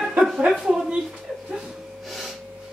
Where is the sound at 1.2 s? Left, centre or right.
Centre.